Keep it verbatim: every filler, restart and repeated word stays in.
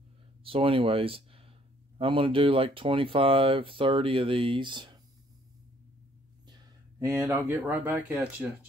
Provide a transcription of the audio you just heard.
So anyways, I'm gonna do like twenty-five, thirty of these, and I'll get right back at you.